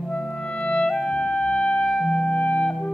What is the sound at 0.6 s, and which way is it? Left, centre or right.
Clarinet, left.